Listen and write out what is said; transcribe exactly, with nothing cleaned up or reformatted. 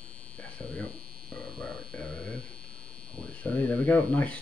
Yes, there we go. There it is. Hold it steady. There we go. Nice.